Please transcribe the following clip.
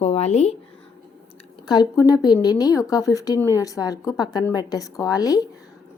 కలుపుకున్న పిండిని ఒక 15 మినిట్స్ వరకు పక్కన పెట్టేసుకోవాలి.